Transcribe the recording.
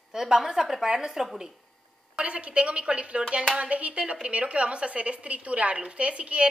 Entonces vámonos a preparar nuestro puré. Aquí tengo mi coliflor ya en la bandejita y lo primero que vamos a hacer es triturarlo. Ustedes si quieren.